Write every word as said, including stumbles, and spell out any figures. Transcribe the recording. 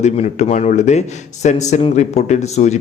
മിനിറ്റുമാണുള്ളത്. Censoring റിപ്പോർട്ടിൽ സൂചി.